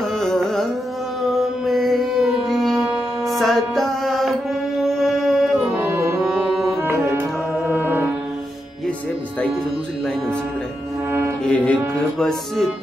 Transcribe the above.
मेरी सदा वो बैठा। ये सेम स्थायी की जो दूसरी लाइन है उसी की तरह है। एक बस।